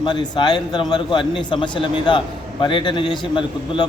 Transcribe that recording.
మరి సాయంత్రం వరకు అన్ని సమస్యల మీద పర్యటన చేసి మరి కుత్బుల్లా.